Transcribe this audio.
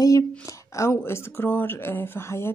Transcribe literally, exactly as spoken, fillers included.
أو استقرار في حياتكم.